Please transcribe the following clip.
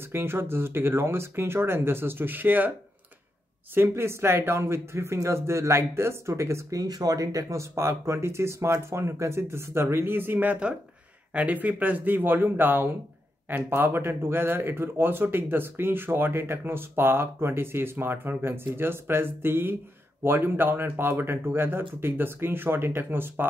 Screenshot. This is to take a long screenshot and this is to share. Simply slide down with three fingers like this to take a screenshot in Tecno Spark 20C smartphone. You can see this is the really easy method. And if we press the volume down and power button together, it will also take the screenshot in Tecno Spark 20C smartphone. You can see just press the volume down and power button together to take the screenshot in Tecno Spark.